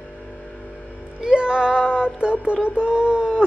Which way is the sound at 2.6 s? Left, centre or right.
Centre.